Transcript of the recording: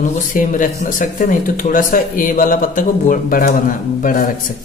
दोनों को सेम रख सकते हैं, नहीं तो थोड़ा सा ए वाला पत्ता को बड़ा रख सकते।